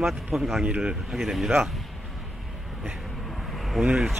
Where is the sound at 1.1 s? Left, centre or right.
Centre.